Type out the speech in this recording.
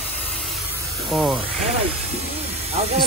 और।